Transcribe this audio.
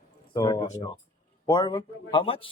So, For how much?